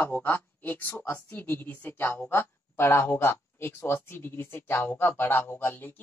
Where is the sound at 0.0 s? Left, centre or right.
Left.